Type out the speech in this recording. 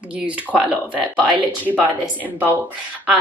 used quite a lot of it, but I literally buy this in bulk.